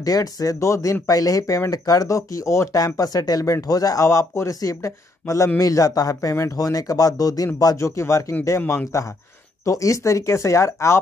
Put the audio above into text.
Date से 2 दिन पहले ही पेमेंट कर दो कि वो टाइम पर सेटलमेंट हो जाए। अब आपको रिसिप्ट मतलब मिल जाता है पेमेंट होने के बाद 2 दिन बाद, जो कि वर्किंग डे मांगता है। तो इस तरीके से यार आप।